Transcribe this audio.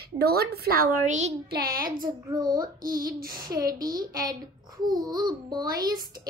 Non-flowering plants grow in shady and cool, moist